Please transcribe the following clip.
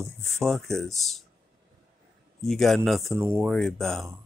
Motherfuckers, you got nothing to worry about.